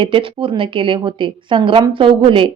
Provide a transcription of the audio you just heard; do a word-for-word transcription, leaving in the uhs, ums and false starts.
येथेच पूर्ण केले होते. संग्राम चौगुले.